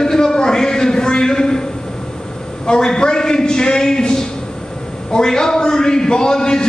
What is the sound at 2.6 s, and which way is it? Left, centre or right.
A man's voice, left.